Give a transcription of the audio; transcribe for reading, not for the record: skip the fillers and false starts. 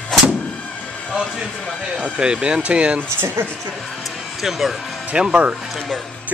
Oh, Tim's in my head. Okay, Ben 10. Tim Burke. Tim Burke. Tim Burke.